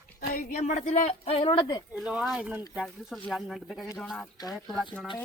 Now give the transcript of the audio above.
ಈಗ ಏನ್ ಮಾಡತ್ತಿಲ್ಲ? ಏನ್ ಮಾಡತ್ತೆ? ಇಲ್ಲವ, ಇದು ನನ್ನ ಟ್ಯಾಕ್ಟ್ರಿ ಸ್ವಲ್ಪ ಎರಡು ನಟ್ ಬೇಕಾಗಿದ್ದು ಅಣ್ಣ, ತೋಲಾತೀನಿ ಅಣ್ಣ.